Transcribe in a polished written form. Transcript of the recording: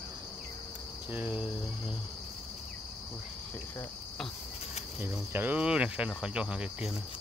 Ces kuv sim saib, zoo cas na, saib nws qhov ncauj heev tiag tiag na.